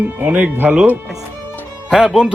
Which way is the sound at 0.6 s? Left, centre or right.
Centre.